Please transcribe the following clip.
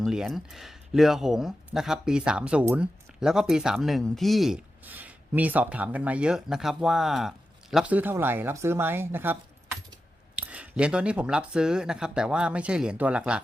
เหรียญเรือหงส์นะครับ ปี 30 แล้วก็ปี 31 ที่ มีสอบถามกันมาเยอะนะครับว่ารับซื้อเท่าไหร่รับซื้อไหมนะครับ เหรียญตัวนี้ผมรับซื้อนะครับ แต่ว่าไม่ใช่เหรียญตัวหลัก